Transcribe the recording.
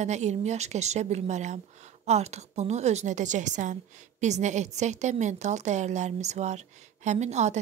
Sənə 20 yaş keçirə bilmərəm. Artıq bunu özün edəcəksən. Biz nə etsək də mental dəyərlərimiz var. Həmin adət.